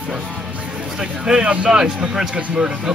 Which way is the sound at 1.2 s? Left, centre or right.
Right.